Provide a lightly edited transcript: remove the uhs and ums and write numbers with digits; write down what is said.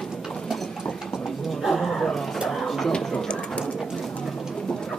Sure.